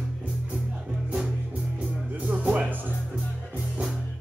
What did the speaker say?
This request.